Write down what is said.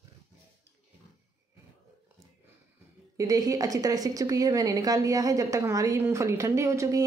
ये देखिए अच्छी तरह सिक चुकी है, मैंने निकाल लिया है। जब तक हमारी ये मूंगफली ठंडी हो चुकी है।